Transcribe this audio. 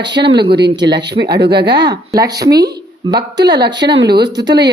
లక్షణముల గురించి లక్ష్మి అడుగగా, లక్ష్మి భక్తుల లక్షణములు స్తుతుల.